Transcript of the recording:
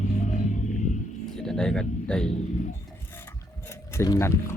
เฮ็ดอันใดก็ได้สิ่งนั้น